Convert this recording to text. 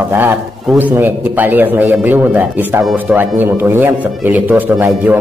Вкусные и полезные блюда из того, что отнимут у немцев, или то, что найдем.